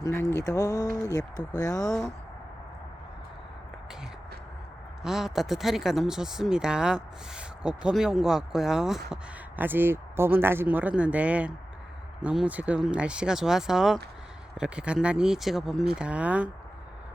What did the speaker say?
명란기도 예쁘고요. 이렇게 아, 따뜻하니까 너무 좋습니다. 꼭 봄이 온 것 같고요. 아직 봄은 아직 멀었는데 너무 지금 날씨가 좋아서 이렇게 간단히 찍어 봅니다.